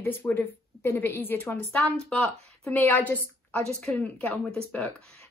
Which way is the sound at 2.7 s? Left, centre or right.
Left.